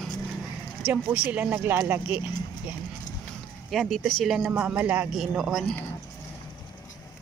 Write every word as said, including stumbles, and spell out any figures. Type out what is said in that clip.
Diyan po sila naglalagi. Yan. Yan, dito sila namamalagi noon.